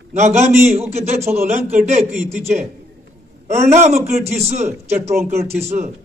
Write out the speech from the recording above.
Nagami u küde chodo len kürde küyi tüce. Rüna mü kürthisü, cetron kürthisü.